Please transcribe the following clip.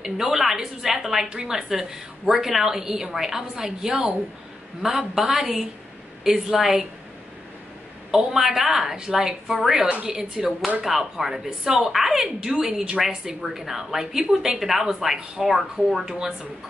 No lie, this was after like 3 months of working out and eating right. I was like, yo, my body is like, oh my gosh, like for real. Get into the workout part of it. So I didn't do any drastic working out. Like, people think that I was like hardcore doing some